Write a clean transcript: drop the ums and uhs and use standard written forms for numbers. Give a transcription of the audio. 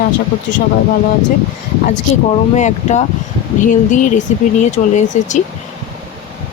আশা করছি সবাই ভালো আছেন। আজকে গরমে একটা হেলদি রেসিপি নিয়ে চলে এসেছি।